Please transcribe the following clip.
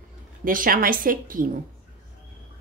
Deixar mais sequinho.